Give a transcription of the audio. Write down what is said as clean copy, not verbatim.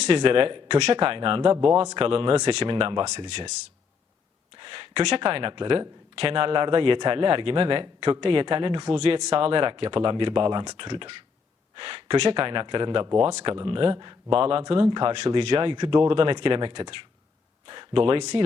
Sizlere köşe kaynağında boğaz kalınlığı seçiminden bahsedeceğiz. Köşe kaynakları kenarlarda yeterli ergime ve kökte yeterli nüfuziyet sağlayarak yapılan bir bağlantı türüdür. Köşe kaynaklarında boğaz kalınlığı bağlantının karşılayacağı yükü doğrudan etkilemektedir. Dolayısıyla